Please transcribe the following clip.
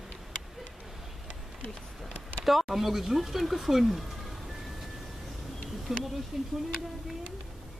Nichts da. Doch. Haben wir gesucht und gefunden. Jetzt können wir durch den Tunnel da gehen.